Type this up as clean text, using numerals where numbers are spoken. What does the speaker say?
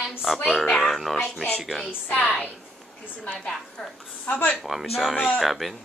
Upper North Michigan. Side, because my back hurts. How about Po kami sa may cabin.